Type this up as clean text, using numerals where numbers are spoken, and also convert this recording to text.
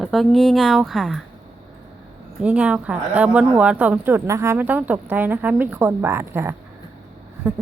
แล้วก็งี่เง่าค่ะ งี่เง่าค่ะบนหัวสองจุดนะคะ ไม่ต้องตกใจนะคะมีดโกนบาดค่ะ